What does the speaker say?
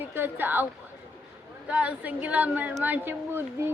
চাও কাছে গ্রামের মানুষের বুদ্ধি।